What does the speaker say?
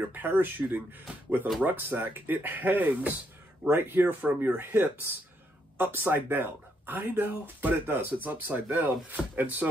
You're parachuting with a rucksack, it hangs right here from your hips upside down. I know, but it does. It's upside down. And so